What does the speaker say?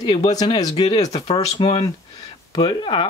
It wasn't as good as the first one, but I